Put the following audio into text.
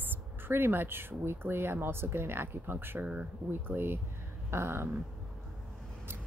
Pretty much weekly. I'm also getting acupuncture weekly.